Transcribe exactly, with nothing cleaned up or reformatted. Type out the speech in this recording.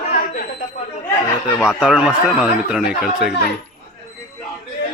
तर वातावरण मस्त आहे माझ्या मित्रांनो इकडचं एकदम.